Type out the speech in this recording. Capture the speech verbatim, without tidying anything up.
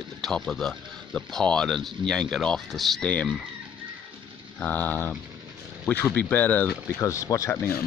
At the top of the, the pod and yank it off the stem, um, which would be better because what's happening at the